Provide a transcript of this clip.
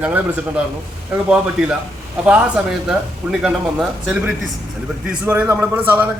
ഞങ്ങളെ വിളിച്ചിട്ടുണ്ടായിരുന്നു, ഞങ്ങൾക്ക് പോകാൻ പറ്റിയില്ല. അപ്പോൾ ആ സമയത്ത് ഉണ്ണിക്കണ്ണൻ വന്ന് സെലിബ്രിറ്റീസ് എന്ന് പറയുന്നത് നമ്മളെപ്പോലെ സാധാരണ.